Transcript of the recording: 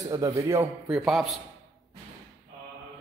The video for your pops?